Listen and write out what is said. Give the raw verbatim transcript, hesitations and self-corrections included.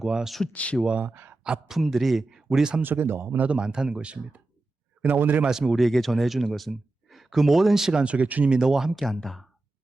수치와 아픔들이 우리 삶 속에 너무나도 많다는 것입니다. 그러나 오늘의 말씀이 우리에게 전해주는 것은 그 모든 시간 속에 주님이 너와 함께한다.